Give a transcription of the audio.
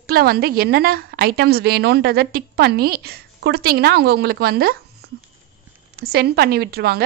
வந்து என்னென்ன items வேணுன்றதை tick பண்ணி கொடுத்தீங்கன்னா அவங்க உங்களுக்கு வந்து சென்ட் பண்ணி விட்டுருவாங்க.